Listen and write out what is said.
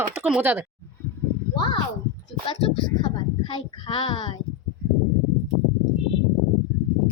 তোকে মজা দেখ। ওয়াও, চুপা চুপস খাবার খাই খাই।